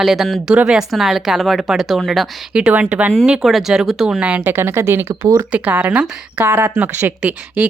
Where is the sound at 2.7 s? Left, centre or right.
Right.